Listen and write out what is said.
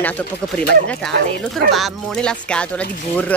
Nato poco prima di Natale, lo trovammo nella scatola di burro.